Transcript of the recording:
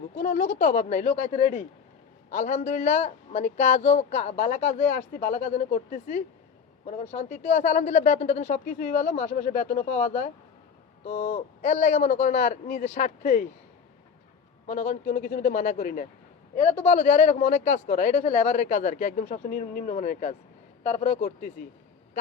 কোনো লোক তো অভাব নাই, লোক আইতে রেডি আলহামদুলিল্লাহ। মানে কাজও বালা কাজে আসছি, বালা কাজে করতেছি, মনে করেন শান্তিতেও আছে আলহামদুলিল্লাহ। বেতন টেতন সব কিছুই ভালো, মাসে মাসে বেতনও পাওয়া যায়। তো এর লাগে মনে করেন আর নিজের স্বার্থেই মনে করেন কোনো কিছুর মধ্যে মানা করি না। এরা তো ভালো, আর এরকম অনেক কাজ করা, এটা হচ্ছে লেবারের কাজ আর কি, একদম সবচেয়ে নিম্নমানের কাজ, তারপরেও করতেছি।